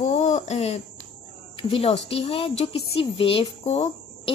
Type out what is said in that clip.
वो वेलोसिटी है जो किसी वेव को।